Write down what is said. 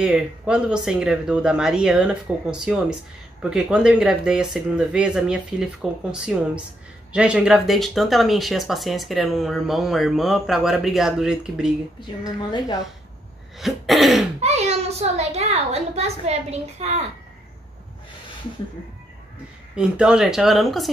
Quando você engravidou da Maria, a Ana ficou com ciúmes? Porque quando eu engravidei a segunda vez, a minha filha ficou com ciúmes. Gente, eu engravidei de tanto ela me encher as paciências querendo um irmão, uma irmã, pra agora brigar do jeito que briga. Pedi uma irmã legal. Ai, eu não sou legal? Eu não posso pra brincar. Então, gente, a Ana nunca se